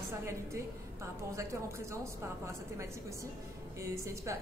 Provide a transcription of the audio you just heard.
Sa réalité, par rapport aux acteurs en présence, par rapport à sa thématique aussi. Et c'est